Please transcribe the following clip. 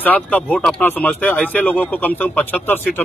निषाद का वोट अपना समझते हैं, ऐसे लोगों को कम से कम 75 सीट।